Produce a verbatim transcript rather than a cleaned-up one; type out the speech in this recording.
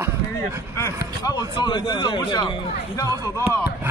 哎，啊，我手人这种不响，你看我手多好。